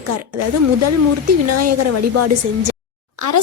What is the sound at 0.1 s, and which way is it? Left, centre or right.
A woman's voice, right.